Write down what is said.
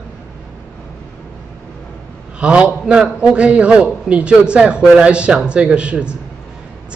好，那 OK 以后，你就再回来想这个式子。